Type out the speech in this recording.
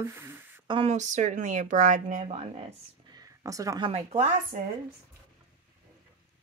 Almost certainly a broad nib on this. I also don't have my glasses.